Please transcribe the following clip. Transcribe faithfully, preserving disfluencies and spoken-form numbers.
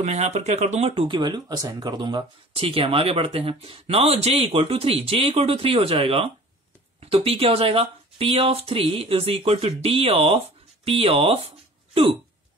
तो मैं यहां पर क्या कर दूंगा, टू की वैल्यू असाइन कर दूंगा। ठीक है, हम आगे बढ़ते हैं। Now j equal to three, j equal to three हो जाएगा तो p क्या हो जाएगा, p of three is equal to d of p of two.